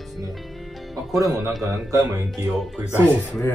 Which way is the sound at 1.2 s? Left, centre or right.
Right.